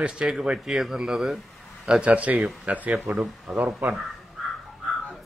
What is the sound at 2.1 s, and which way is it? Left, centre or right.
Speech, right.